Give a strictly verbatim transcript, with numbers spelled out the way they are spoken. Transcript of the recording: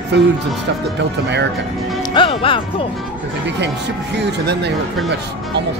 Foods and stuff that built America. Oh, wow, cool. Because they became super huge, and then they were pretty much almost